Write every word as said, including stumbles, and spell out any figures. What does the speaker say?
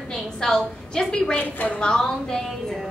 Thing. So just be ready for long days. Yeah.